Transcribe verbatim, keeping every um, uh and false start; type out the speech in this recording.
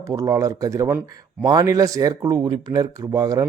பொருளாளர் கதிரவன், மாநில செயற்குழு உறுப்பினர் கிருபாகரன்.